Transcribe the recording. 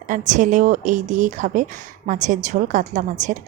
আর ছেলেও এই দিয়েই খাবে মাছের ঝোল, কাতলা মাছের।